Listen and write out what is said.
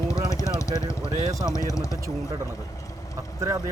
നൂറുകണക്കിന് ആൾക്കാർ ഒരേ സമയം ഇരുന്നിട്ട് ചൂണ്ടിടണത് അത്രയധികം.